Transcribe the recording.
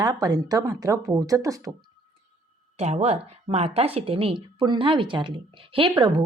पर्यंत मात्र पोहोचत असतो. त्यावर माता सीतेने पुन्हा विचारले, हे प्रभू.